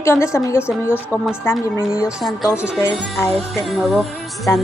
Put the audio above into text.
¿Qué onda, amigos y amigos? ¿Cómo están? Bienvenidos sean todos ustedes a este nuevo.